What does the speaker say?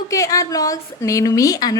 KR blogs. నేను మీ అను.